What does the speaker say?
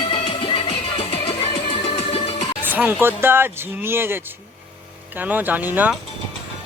শঙ্করদা ঝিমিয়ে গেছে, কেন জানি না।